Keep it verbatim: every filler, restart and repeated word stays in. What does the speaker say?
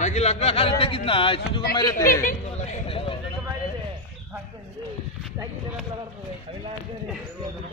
লাগি লাগা খালি কি না সুযোগ মাইরে দে।